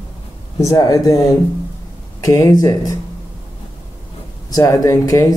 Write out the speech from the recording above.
زائدا KZ زائدا K.